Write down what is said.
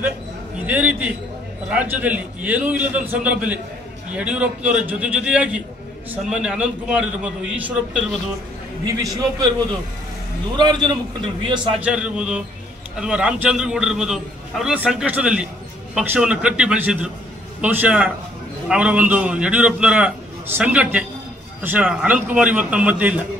ಇದೇ ರೀತಿ ರಾಜ್ಯದಲ್ಲಿ ಏನೂ ಇಲ್ಲದ ಸಂದರ್ಭದಲ್ಲಿ ಯಡಿಯೂರಪ್ಪನವರ ಜೊತೆ ಜೊತೆಯಾಗಿ ಸನ್ಮಾನ್ಯ ಅನಂತಕುಮಾರ್ ಇರ್ಬೋದು, ಈಶ್ವರಪ್ಪ ಇರ್ಬೋದು, BV Shivappa ಇರ್ಬೋದು, ನೂರಾರು ಜನ ಮುಖಂಡರು, VS ಆಚಾರ್ಯ ಇರ್ಬೋದು ಅಥವಾ ರಾಮಚಂದ್ರ ಗೌಡರು ಇರ್ಬೋದು, ಅವರೆಲ್ಲ ಸಂಕಷ್ಟದಲ್ಲಿ ಪಕ್ಷವನ್ನು ಕಟ್ಟಿ ಬೆಳೆಸಿದ್ರು. ಬಹುಶಃ ಅವರ ಒಂದು ಯಡಿಯೂರಪ್ಪನವರ ಸಂಘಟನೆ, ಬಹುಶಃ ಅನಂತಕುಮಾರ್ ಇವತ್ತು ನಮ್ಮ ಮಧ್ಯೆ ಇಲ್ಲ.